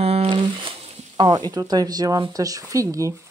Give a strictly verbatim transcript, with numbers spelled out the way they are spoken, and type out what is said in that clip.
O, i tutaj wzięłam też figi.